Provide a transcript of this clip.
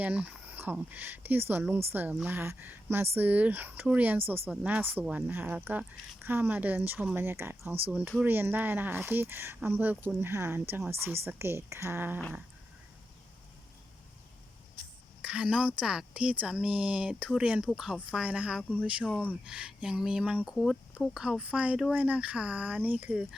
ยนของที่สวนลุงเสริมนะคะ มาซื้อทุเรียนสดๆหน้าสวนนะคะ แล้วก็เข้ามาเดินชมบรรยากาศของศูนย์ทุเรียนได้นะคะ ที่อำเภอขุนหาญจังหวัดศรีสะเกษค่ะ ค่ะนอกจากที่จะมีทุเรียนภูเขาไฟนะคะ คุณผู้ชมยังมีมังคุดภูเขาไฟด้วยนะคะ นี่คือ